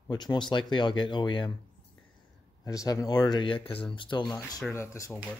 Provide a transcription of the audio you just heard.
Which most likely I'll get OEM. I just haven't ordered it yet because I'm still not sure that this will work.